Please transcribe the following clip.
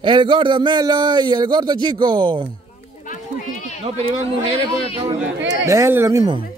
El gordo Melo y el gordo Chico. No, pero iban mujeres porque acaban de... Déjele lo mismo.